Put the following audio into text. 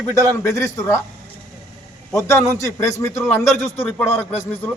బిడ్డలను బెదిరిస్తుర్రా? పొద్దున్న నుంచి ప్రెస్ మిత్రులు అందరు చూస్తున్నారు. ఇప్పటివరకు ప్రెస్ మిత్రులు.